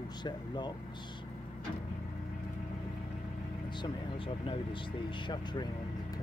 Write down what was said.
Set of locks. And something else I've noticed, the shuttering on the